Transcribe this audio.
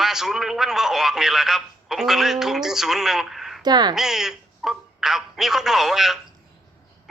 ว่า 01 มันบ่ออกนี่แหละครับ ผมก็เลยทุ่มถึง 01 จ้า มีครับ มีคนบอกว่า